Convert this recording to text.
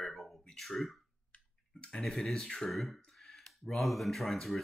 Variable will be true. And if it is true, rather than trying to